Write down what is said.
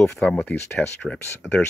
Of thumb with these test strips. There's